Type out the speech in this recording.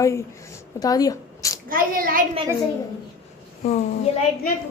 भाई बता दिया। गाइस ये लाइट मैंने सही करी है। हाँ। ये लाइट ने।